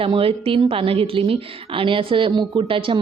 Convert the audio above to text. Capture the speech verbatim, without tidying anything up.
त्यामुळे तीन पानं घेतली मी आणि असं मुकुटाच्या.